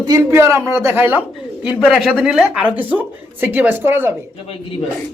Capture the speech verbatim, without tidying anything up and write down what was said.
তিন পেয়ার আপনারা দেখাইলাম, তিন পেয়ার একসাথে নিলে আরো কিছু স্যাক্রিফাইস করা যাবে। এটা ভাই গিরিবাজ।